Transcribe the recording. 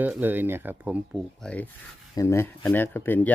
อะเลยเนี่ยครับ ผมปลูกไว้เห็นไหมอันนี้ก็เป็นหญ้า